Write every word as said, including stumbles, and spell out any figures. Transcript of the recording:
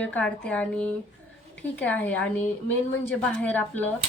काढते आणि ठीक आहे. आणि मेन म्हणजे बाहेर आपलं.